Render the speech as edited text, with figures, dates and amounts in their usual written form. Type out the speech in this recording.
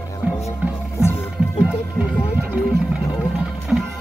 Animal, because you're no.